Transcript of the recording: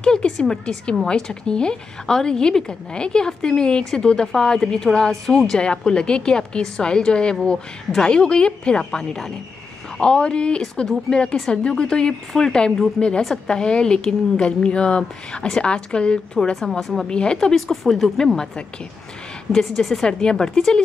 हल्की सी मिट्टी इसकी मॉइस्ट रखनी है। और ये भी करना है कि हफ्ते में 1 से 2 दफ़ा जब ये थोड़ा सूख जाए, आपको लगे कि आपकी सॉइल जो है वो ड्राई हो गई है, फिर आप पानी डालें। और इसको धूप में रख के, सर्दियों की तो ये फुल टाइम धूप में रह सकता है, लेकिन गर्मी ऐसे आजकल थोड़ा सा मौसम अभी है तो अभी इसको फुल धूप में मत रखें। जैसे जैसे सर्दियाँ बढ़ती चली।